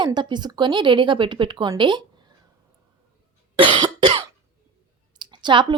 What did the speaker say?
అంతా పిసుక్కొని రెడీగా పెట్టుకోండి. చేపలు.